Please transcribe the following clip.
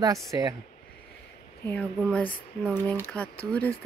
Da Serra. Tem algumas nomenclaturas.